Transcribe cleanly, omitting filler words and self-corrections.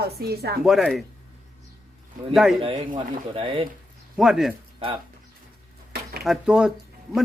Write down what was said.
94ซ้ำ บ่ได้ มื้อนี้ตัวใด งวดนี้ตัวใด งวดนี่ ครับ ตัวมัน